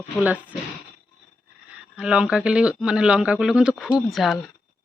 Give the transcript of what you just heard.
ফুল আসছে। আর লঙ্কাগুলো, মানে লঙ্কাগুলো কিন্তু খুব ঝাল।